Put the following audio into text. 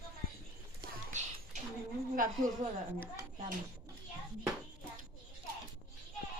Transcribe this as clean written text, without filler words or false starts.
แบบพูดเพื่ออะไรจำ